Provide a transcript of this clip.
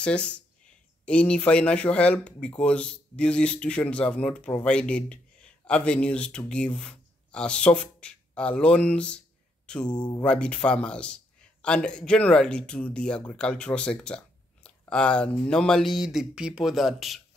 Access any financial help because these institutions have not provided avenues to give soft loans to rabbit farmers and generally to the agricultural sector. Normally, the people that